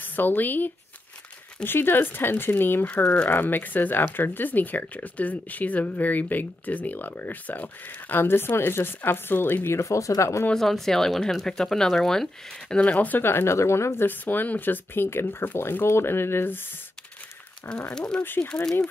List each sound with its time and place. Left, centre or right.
0.0 s speech: left
2.9 s speech: centre
3.3 s speech: left
9.8 s speech: left
10.5 s speech: centre; by 13.2 s left
13.2 s speech: left
14.0 s speech: left
17.6 s speech: centre
18.2 s speech: left
18.5 s speech: centre